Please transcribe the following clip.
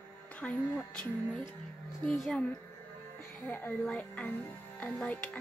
Time watching me. Please hit a like and.